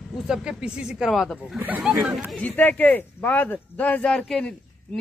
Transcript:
उ सबके पीसीसी करवा देबो। जीते के बाद 10,000 के।